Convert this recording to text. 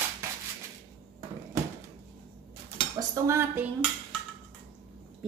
Gusto ng ating.